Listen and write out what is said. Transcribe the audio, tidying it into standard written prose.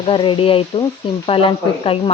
Ready ಆಯಿತು. Simple and ಕ್ವಿಕ್ಕಾಗಿ.